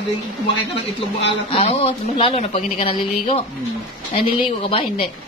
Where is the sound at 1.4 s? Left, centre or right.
Left.